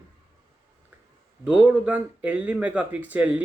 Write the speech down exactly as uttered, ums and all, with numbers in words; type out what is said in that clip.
Doğrudan elli megapiksellik.